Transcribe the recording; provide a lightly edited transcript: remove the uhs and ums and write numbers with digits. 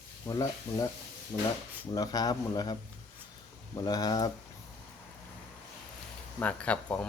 หมดละหมดละหมดละหมดแล้วครับหมดแล้วครับ หมดแล้วครับ มากครับของ